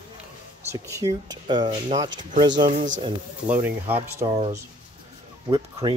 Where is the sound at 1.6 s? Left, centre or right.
Right.